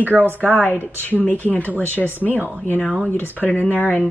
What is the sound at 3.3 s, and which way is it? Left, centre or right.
Speech, left.